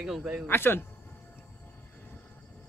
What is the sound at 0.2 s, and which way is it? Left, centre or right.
Speech, centre.